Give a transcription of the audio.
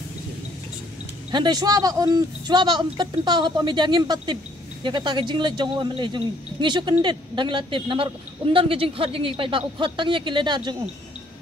Handai shwa ba um pet pen pau hap media ngim patip ya kata ke jingle jong MLA jong ngi shu kendit dang latip namar umdon ke jing khot jing pai ba ukhot tang ya ki ledar jong.